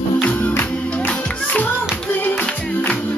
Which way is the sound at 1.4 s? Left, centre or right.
Left.